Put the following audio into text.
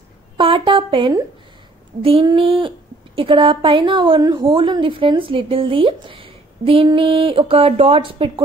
పాటా pen. దీన్ని ఇక్కడ పైన వన్ హోల్ ఉంది ఫ్రెండ్స్, లిటిల్ది. దీన్ని ఒక డాట్స్ పెట్టుకో.